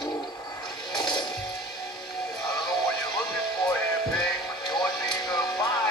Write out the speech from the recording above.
I don't know what you're looking for here, Pig, but the only thing you're gonna find.